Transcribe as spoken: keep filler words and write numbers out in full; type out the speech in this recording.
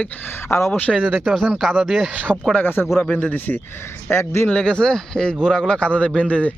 আর অবশ্যই এই যে দেখতে পাচ্ছেন, কাদা দিয়ে সব কটা গাছের গোড়া বেঁধে দিছি। একদিন লেগেছে এই গোড়াগুলো কাদা দিয়ে বেঁধে।